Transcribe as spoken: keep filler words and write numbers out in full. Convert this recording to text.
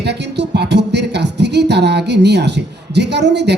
এটা কিন্তু পাঠকদের কাছ থেকেই তারা আগে নিয়ে আসে, যে কারণে।